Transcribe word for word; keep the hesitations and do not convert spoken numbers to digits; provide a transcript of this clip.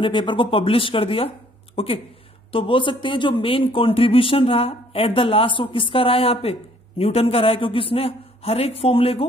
Paper को publish कर दिया। ओके, तो बोल सकते हैं जो मेन कंट्रीब्यूशन रहा eight the last वो किसका रहा है यहाँ पे, न्यूटन का रहा है, क्योंकि उसने हर एक फॉर्मूले को।